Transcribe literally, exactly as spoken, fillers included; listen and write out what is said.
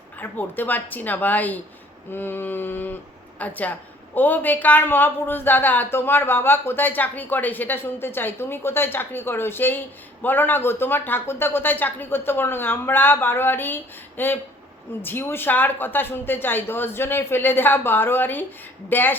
আর পড়তে পারছি না ভাই। আচ্ছা, ও বেকার মহাপুরুষ দাদা, তোমার বাবা কোথায় চাকরি করে সেটা শুনতে চাই। তুমি কোথায় চাকরি করো সেই বলো না গো। তোমার ঠাকুরদা কোথায় চাকরি করতে বলো না। আমরা বারোয়ারি ঝিউ সার কথা শুনতে চাই। দশজনের ফেলে দেওয়া বারোয়ারি ড্যাশ।